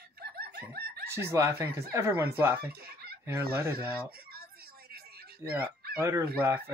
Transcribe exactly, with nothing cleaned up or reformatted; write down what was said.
Okay. She's laughing because everyone's laughing. Here, let it out. Yeah, let her laugh.